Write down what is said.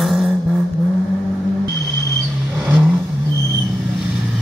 (no speech)